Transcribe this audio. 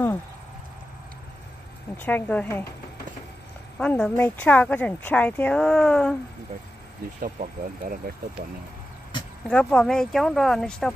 Ntshai nkawd heev. Ob ntawd me tshaj koj tseem ntshai thiab. Nkawd pom me coob rau nws tsis tau.